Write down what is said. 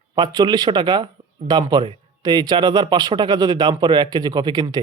4500 টাকা দাম পড়ে। তো এই 4500 টাকা যদি দাম পড়ে 1 কেজি কপি কিনতে।